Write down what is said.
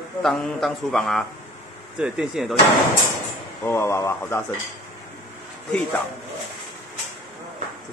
当厨房啊，这里电线也都有。哇哇哇哇，好大声！剃档。